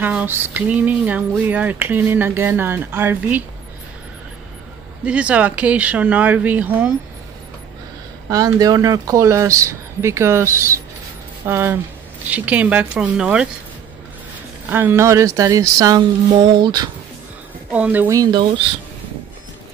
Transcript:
House cleaning, and we are cleaning again an RV. This is a vacation RV home, and the owner called us because she came back from north and noticed that is some mold on the windows.